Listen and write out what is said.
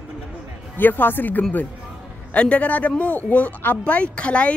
የፋሲል ግንብን እንደገና ደግሞ አባይ ከላይ።